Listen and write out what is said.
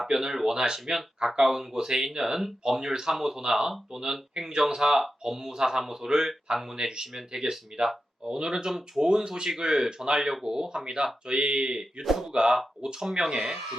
답변을 원하시면 가까운 곳에 있는 법률사무소나 또는 행정사 법무사 사무소를 방문해 주시면 되겠습니다. 오늘은 좀 좋은 소식을 전하려고 합니다. 저희 유튜브가 5,000명의